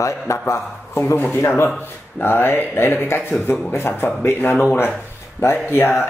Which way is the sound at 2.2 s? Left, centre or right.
Left.